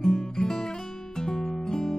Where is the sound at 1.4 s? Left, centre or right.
Centre.